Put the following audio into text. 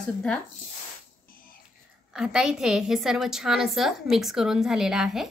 सुद्धा. आता इथे हे सर्व छान असं मिक्स करून झालेलं आहे.